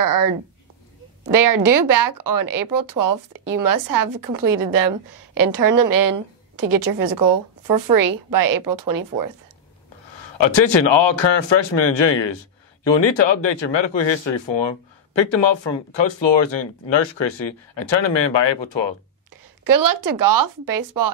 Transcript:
They are due back on April 12th. You must have completed them and turn them in to get your physical for free by April 24th. Attention all current freshmen and juniors. You will need to update your medical history form, pick them up from Coach Flores and Nurse Chrissy, and turn them in by April 12th. Good luck to golf, baseball,